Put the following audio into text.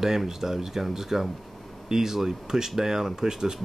Damage those. You're just going to easily push down and push this.